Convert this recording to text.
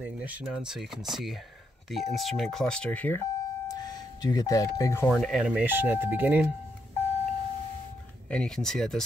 The ignition on so you can see the instrument cluster here. Do get that Bighorn animation at the beginning. And you can see that this